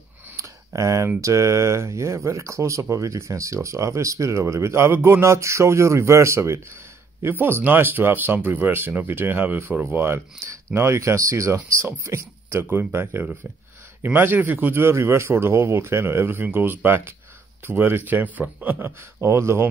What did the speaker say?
And yeah, very close up of it you can see also. I will speed it up a little bit. I will go now to show you the reverse of it. It was nice to have some reverse, you know, we didn't have it for a while. Now you can see something, they're going back, everything. Imagine if you could do a reverse for the whole volcano. Everything goes back to where it came from. All the home.